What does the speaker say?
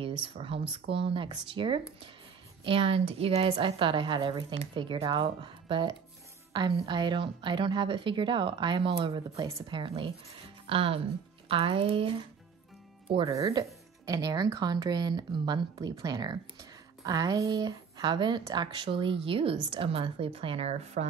Use for homeschool next year. And you guys, I thought I had everything figured out, but I don't have it figured out. I am all over the place apparently. I ordered an Erin Condren monthly planner. I haven't actually used a monthly planner from